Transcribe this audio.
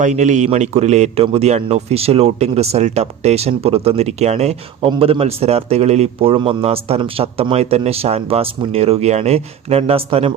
Finally ഈ മണിക്കൂറിലെ ഏറ്റവും പുതിയ unofficial voting result updation പുറത്തുവന്നിരിക്കുകയാണ്. 9 മത്സരാർത്ഥികളിൽ ഇപ്പോഴും ഒന്നാം സ്ഥാനം ശക്തമായി തന്നെ ഷാൻവാസ് മുന്നേറുകയാണ്. രണ്ടാം സ്ഥാനം